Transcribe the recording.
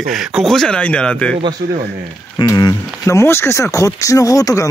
ここじゃないんだなって。この場所ではね。うん。もしかしたらこっちの方とか。